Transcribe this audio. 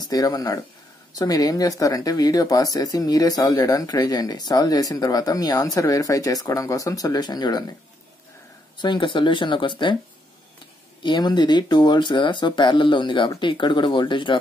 Theorem అన్నాడు. So మీరు ఏం చేస్తారంటే వీడియో పాస్ చేసి మీరే సాల్వ్ చేయడానికి ట్రై చేయండి. సాల్వ్ చేసిన తర్వాత మీ ఆన్సర్ వెరిఫై చేసుకోవడం కోసం సొల్యూషన్ చూడండి. సో ఇంకా సొల్యూషన్లోకి వస్తే ఏముంది, ఇది 2 వోల్ట్స్ కదా, సో ప్యారలల్లో ఉంది కాబట్టి ఇక్కడ కూడా వోల్టేజ్ డ్రాప్.